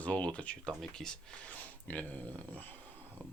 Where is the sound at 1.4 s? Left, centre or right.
Left.